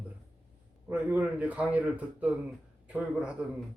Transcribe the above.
그래 이걸 이제 강의를 듣던 교육을 하던.